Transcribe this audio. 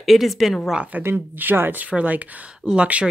It has been rough. I've been judged for like luxury.